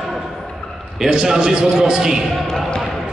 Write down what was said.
Jeszcze Andrzej Słodkowski.